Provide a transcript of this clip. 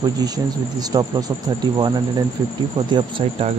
Positions with the stop loss of 3150 for the upside target.